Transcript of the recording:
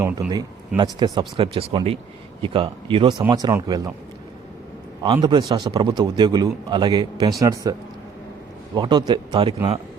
ఉంటుంది. నచ్చితే సబ్స్క్రైబ్ చేసుకోండి. ఇక ఈరోజు సమాచారానికి వెళ్దాం. ఆంధ్రప్రదేశ్ రాష్ట్ర ప్రభుత్వ ఉద్యోగులు అలాగే పెన్షనర్స్ 1వ తారీఖున.